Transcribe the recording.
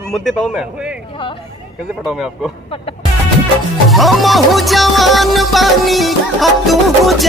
मुद्दे पाऊँ मैं? हाँ। कैसे पटाऊँ मैं आपको? हमहु जवान बानी आ तू।